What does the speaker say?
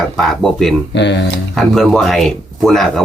ปากบ่เป็น เออ คันเพิ่นบ่ให้ผู้นาคก็